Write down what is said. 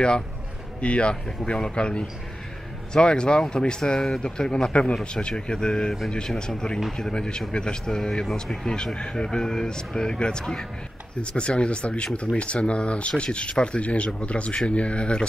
Ja i ja, jak mówią lokalni. Zwał jak zwał, to miejsce, do którego na pewno dotrzecie, kiedy będziecie na Santorini, kiedy będziecie odwiedzać tę jedną z piękniejszych wysp greckich. Więc specjalnie zostawiliśmy to miejsce na trzeci czy czwarty dzień, żeby od razu się nie